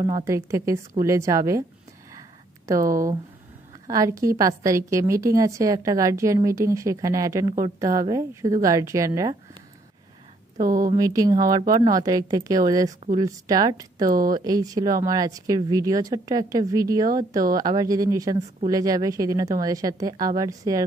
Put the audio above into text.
9 তারিখ থেকে স্কুলে যাবে। তো আর কি, 5 তারিখে মিটিং আছে, একটা গার্জিয়ান মিটিং, সেখানে অ্যাটেন্ড করতে হবে শুধু গার্জিয়ানরা। তো মিটিং হওয়ার পর 9 তারিখ থেকে ওদের স্কুল স্টার্ট। তো এই ছিল আমার আজকের ভিডিও, ছোট্ট একটা ভিডিও। তো আবার যেদিন রিশান স্কুলে যাবে সেদিনও তোমাদের সাথে আবার শেয়ার।